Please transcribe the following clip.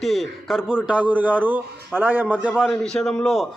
కర్పూరి ఠాగూర్ గారు. అలాగే మద్యపాన నిషేధంలో.